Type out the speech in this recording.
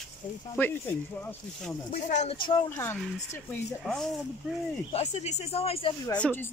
Well, we found two things. What else we found then? We found the troll hands, didn't we? Oh, on the bridge. But I said it says eyes everywhere, which is